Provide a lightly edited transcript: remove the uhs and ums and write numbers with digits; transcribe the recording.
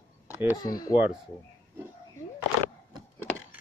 Es un cuarzo.